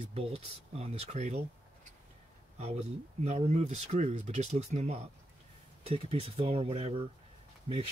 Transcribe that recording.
Bolts on this cradle. I would not remove the screws, but just loosen them up. Take a piece of foam or whatever, make